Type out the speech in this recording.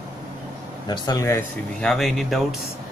That's all guys. If you have any doubts,